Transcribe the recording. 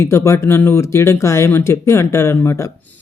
నీతో పాటు నన్ను ఉరి తీయడం ఖాయం అని చెప్పి అంటారనమాట.